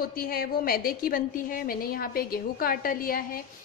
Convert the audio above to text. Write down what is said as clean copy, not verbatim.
होती है वो मैदे की बनती है। मैंने यहाँ पे गेहूं का आटा लिया है।